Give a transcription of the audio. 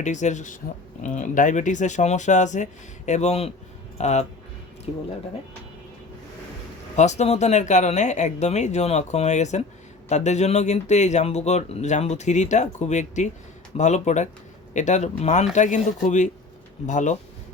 ডায়াবেটিক্সের সমস্যা আছে এবং কি বলে ওটাকে, হস্তমৈথুনের কারণে একদমই যৌন অক্ষম হয়ে গেছেন, তাদের জন্য কিন্তু এই জাম্বু 3টা খুবই একটি ভালো প্রোডাক্ট। এটার মানটা কিন্তু খুবই ভালো।